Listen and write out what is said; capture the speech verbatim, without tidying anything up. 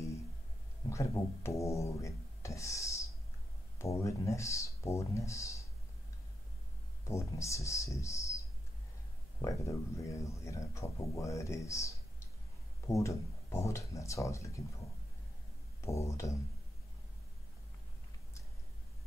Incredible boredness, boredness, boredness, borednesses, whatever the real, you know, proper word is. Boredom, boredom, that's what I was looking for. Boredom.